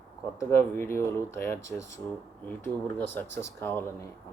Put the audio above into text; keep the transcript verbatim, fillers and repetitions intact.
కొత్తగా వీడియోలు తయారు చేస్తూ యూట్యూబర్గా సక్సెస్ కావాలని.